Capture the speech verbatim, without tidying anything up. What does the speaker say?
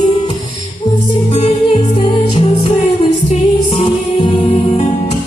Ми всі півгніздечко звили в стрісі.